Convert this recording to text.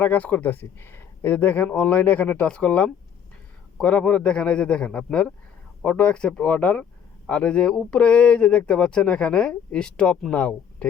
কাজ করতেছি। এই যে দেখেন অনলাইনে এখানে টাচ করলাম, করার পরে দেখেন এই যে দেখেন আপনার auto accept order, আর এই যে উপরে এই যে দেখতে পাচ্ছেন এখানে স্টপ now, ঠিক।